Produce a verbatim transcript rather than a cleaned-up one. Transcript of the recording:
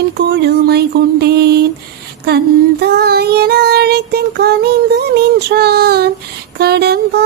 கொழுமை கொண்டேன். கந்தா என அழைத்தேன், கனிந்து நின்றான். கடம்பா.